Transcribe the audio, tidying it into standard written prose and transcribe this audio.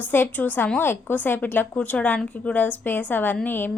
సేపు చూసాము. ఎక్కువసేపు ఇట్లా కూర్చోడానికి కూడా స్పేస్ అవన్నీ ఏమి.